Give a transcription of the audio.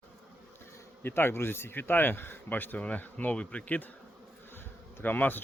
І так, друзі, всіх вітаю. Бачите, у мене новий прикид. Така масочка.